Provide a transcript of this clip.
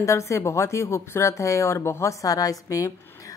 अंदर से बहुत ही खूबसूरत है और बहुत सारा इसमें।